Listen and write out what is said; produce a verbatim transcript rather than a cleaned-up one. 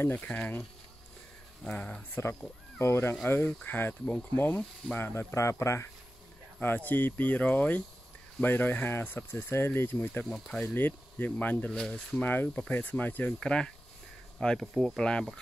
នៅខាងស្រុកអូរាំងឪ ខេត្តត្បូងឃ្មុំ បាទ ដោយប្រើប្រាស់ G ពីររយ បីរយហាសិប ស៊ីស៊ី លាយជាមួយទឹកម្ភៃលីត្រ យើងបាញ់ទៅលើស្មៅប្រភេទស្មៅជើងក្រាស់ ហើយពពួកបន្លា។